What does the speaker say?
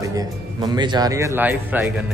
Mummy जा रही है लाइव फ्राई करने।